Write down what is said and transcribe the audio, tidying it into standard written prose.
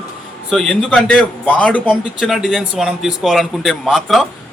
So ఎందుకంటే వాడు పంపించిన డిజైన్స్ మనం తీసుకోవాలనుకుంటే మాత్రం.